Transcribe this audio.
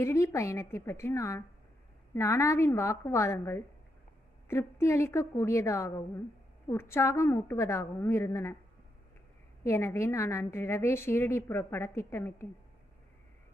ஷீரடி பயணத்தைப் பற்றி நானாவின் வாக்குவாதங்கள் திருப்தியளிக்கக்கூடியதாகவும் உற்சாகமூட்டுவதாகவும் இருந்தன. எனவே நான் அன்றிரவே ஷீரடி புறப்பட திட்டமிட்டேன்.